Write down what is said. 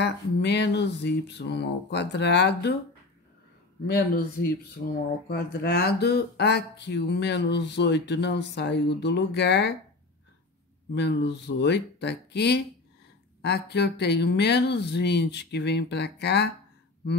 Menos y ao quadrado, menos y ao quadrado. Aqui o menos 8 não saiu do lugar, menos 8 tá aqui. Aqui eu tenho menos 20 que vem para cá,